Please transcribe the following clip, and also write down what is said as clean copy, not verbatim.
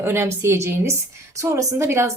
Önemseyeceğiniz. Sonrasında biraz